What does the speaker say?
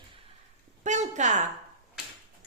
Пилка.